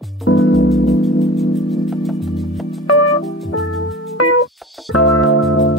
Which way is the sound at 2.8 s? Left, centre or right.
Left.